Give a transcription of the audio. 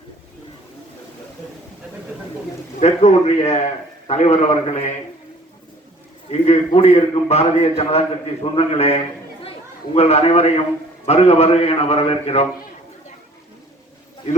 தெற்கு ஒன்றிய தலைவர் அவர்களே, இங்கு கூடியிருக்கும் பாரதிய ஜனதா கட்சி சொந்தங்களே, உங்கள் அனைவரையும் வருக வருக என வரவேற்கிறோம். இது.